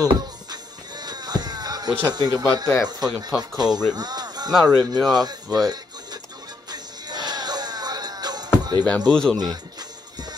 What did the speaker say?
What y'all think about that? Fucking Puffco ripped, not ripped me off, but they bamboozled me.